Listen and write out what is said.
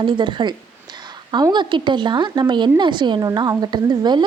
மனிதர்கள். அவங்க கிட்டெல்லாம் நம்ம என்ன செய்யணும்னா, அவங்ககிட்ட இருந்து விலை.